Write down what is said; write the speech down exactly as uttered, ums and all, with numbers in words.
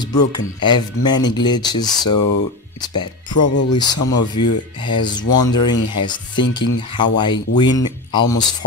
Broken, have many glitches, so it's bad. Probably some of you has wondering, has thinking how I win almost.